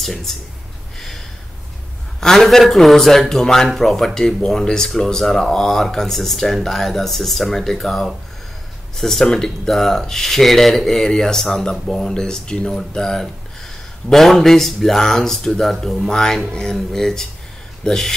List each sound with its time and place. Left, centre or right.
0.0 s a man's voice: centre
0.9 s a sound: centre
2.1 s a man's voice: centre